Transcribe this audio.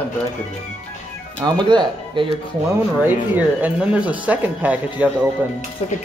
Packaging. Look at that. You got your cologne right here, and then there's a second package you have to open. It's like a